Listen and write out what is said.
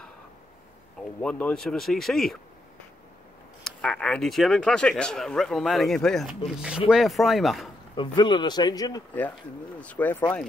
On 197cc at Andy Tiernan Classics. Yeah, that reptile man again, Peter. Square framer. A villainous engine. Yeah, square frame.